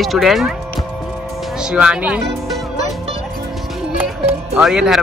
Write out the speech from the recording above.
Student Shivani और ये।